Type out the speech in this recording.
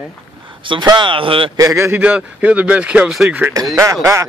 Surprise! Yeah, I guess he does. He was the best kept secret. There you go.